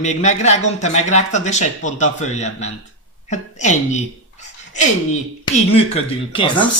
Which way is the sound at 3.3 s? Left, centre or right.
Centre.